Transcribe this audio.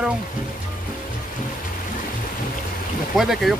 Después de que yo